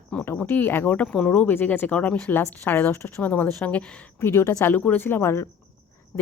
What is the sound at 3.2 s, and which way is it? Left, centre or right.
Speech, centre.